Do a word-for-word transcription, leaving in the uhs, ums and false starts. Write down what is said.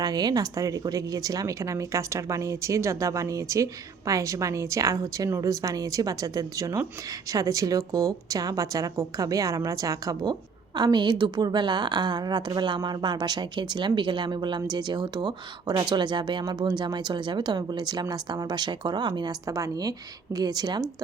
আগে নাস্তা রেডি করে গিয়েছিলাম। এখানে আমি কাস্টার্ড বানিয়েছি, জর্দা বানিয়েছি, পায়েস বানিয়েছি, আর হচ্ছে নুডলস বানিয়েছি বাচ্চাদের জন্য। সাথে ছিল কোক, চা। বাচ্চারা কোক খাবে আর আমরা চা খাবো। আমি দুপুরবেলা আর রাতের বেলা আমার মার বাসায় খেয়েছিলাম। বিকেলে আমি বললাম যে যেহেতু ওরা চলে যাবে, আমার বোন জামাই চলে যাবে, তো আমি বলেছিলাম নাস্তা আমার বাসায় করো। আমি নাস্তা বানিয়ে গিয়েছিলাম। তো।